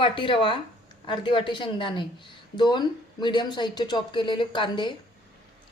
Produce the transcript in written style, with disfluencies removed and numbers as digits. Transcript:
वाटी रवा, अर्धी वाटी शेंगदाणे, 2 मीडियम साईजचे चॉप केलेले कांदे.